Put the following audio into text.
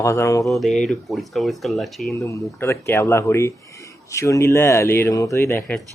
ভাষার মতো দেখে একটু পরিষ্কার পরিষ্কার লাগছে, কিন্তু মুখটা তো ক্যাবলা হরি চণ্ডীলাল এর মতোই দেখাচ্ছে।